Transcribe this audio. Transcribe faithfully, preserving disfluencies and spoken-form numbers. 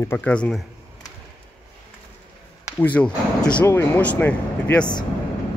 Показаны. Узел тяжелый, мощный, вес.